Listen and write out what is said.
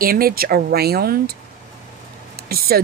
image around so